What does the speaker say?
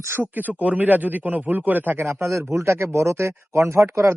উৎসুক কিছু কর্মীরা যদি কোনো ভুল করে থাকেন, আপনাদের ভুলটাকে বড়তে কনভার্ট করার।